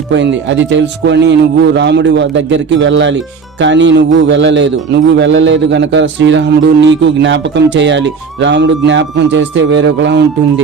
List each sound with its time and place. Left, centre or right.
0.1 s a man's voice: right